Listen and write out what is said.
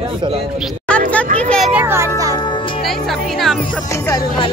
हम सबकी फेवरेट वाली। नहीं, सबकी ना, हम सबकी।